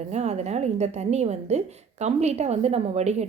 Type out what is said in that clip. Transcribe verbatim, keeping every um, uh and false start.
அதனால் இந்த தண்ணியை வந்து கம்ப்ளீட்டாக வந்து நம்ம வடிகட்டி.